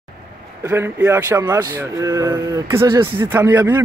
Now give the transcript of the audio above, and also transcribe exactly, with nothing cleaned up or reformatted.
Efendim iyi akşamlar. İyi akşamlar. Ee, kısaca sizi tanıyabilir